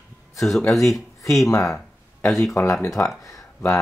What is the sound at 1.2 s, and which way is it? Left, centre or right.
Speech, left.